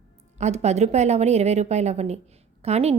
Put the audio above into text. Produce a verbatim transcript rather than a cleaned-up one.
అది పది రూపాయలు అవని, ఇరవై రూపాయలు అవని, కానీ.